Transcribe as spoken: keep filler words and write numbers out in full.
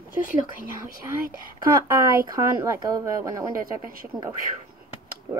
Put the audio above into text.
Just looking outside. I can't, I can't let go of her when the window's open. She can go.